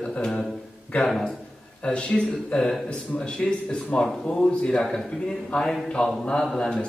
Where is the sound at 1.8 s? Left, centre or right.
Left.